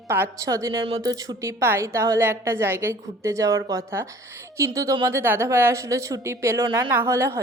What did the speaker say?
5-6 দিনের মতো ছুটি পাই তাহলে একটা জায়গায় ঘুরতে যাওয়ার কথা, কিন্তু তোমাদের দাদাভাই আসলে ছুটি পেলো না, না হলে।